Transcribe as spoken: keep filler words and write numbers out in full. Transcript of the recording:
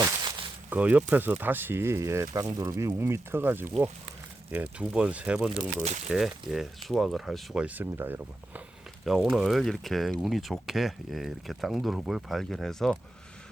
그 옆에서 다시 예, 땅두릅이 움이 터가지고 예, 두 번, 세 번 정도 이렇게 예, 수확을 할 수가 있습니다, 여러분. 야, 오늘 이렇게 운이 좋게 예, 이렇게 땅두릅을 발견해서.